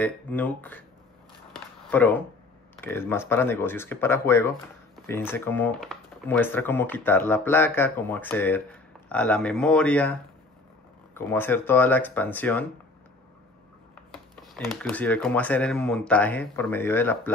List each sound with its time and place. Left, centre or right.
0.0 s speech: centre
1.9 s speech: centre
11.1 s speech: centre
14.8 s speech: centre